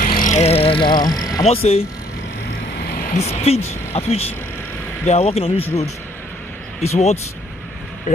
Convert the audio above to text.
And I must say, the speed at which they are working on this road is what.